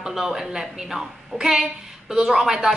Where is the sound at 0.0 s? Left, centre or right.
Centre.